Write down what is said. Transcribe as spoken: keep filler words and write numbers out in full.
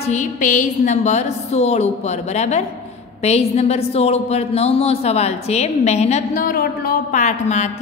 પછી page number સોળ ઉપર, બરાબર? પેજ નંબર સોળ ઉપર નવમો સવાલ છે, મહેનતનો રોટલો પાઠમાંથી.